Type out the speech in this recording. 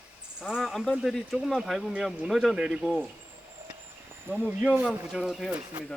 다 암반들이 조금만 밟으면 무너져 내리고 너무 위험한 구조로 되어 있습니다.